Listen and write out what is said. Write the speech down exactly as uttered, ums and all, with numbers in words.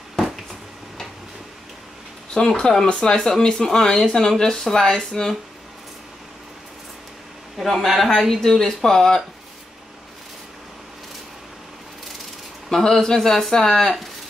So I'm gonna cut, I'm gonna slice up me some onions, and I'm just slicing them. It don't matter how you do this part. My husband's outside.